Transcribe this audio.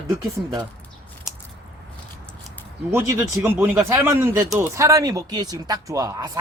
넣겠습니다. 우거지도 지금 보니까 삶았는데도 사람이 먹기에 지금 딱 좋아.